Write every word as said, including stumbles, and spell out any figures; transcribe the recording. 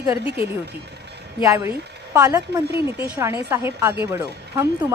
गर्दी केली होती. यावेळी पालकमंत्री नितेश राणे साहेब आगे बढो, हम तुम.